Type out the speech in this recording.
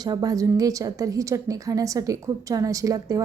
भाजून घ्यायच्या. तर ही चटणी खाण्यासाठी खूप छान अशी लागते.